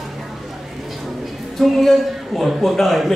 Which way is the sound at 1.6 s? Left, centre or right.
Centre.